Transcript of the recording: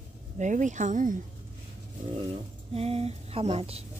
Very hung. I don't know. Eh, how much?